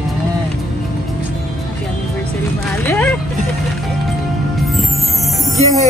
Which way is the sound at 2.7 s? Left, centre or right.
Centre.